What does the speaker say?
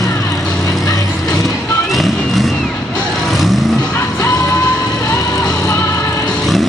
It makes me money. I tell you why.